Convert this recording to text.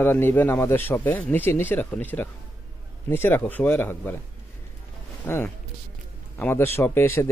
নেবেন আমাদের শপে, নিচে নিচে রাখো, নিচে রাখো, নিচে রাখো, সবাই রাখো একবারে। হ্যাঁ, আমাদের শপে এসে।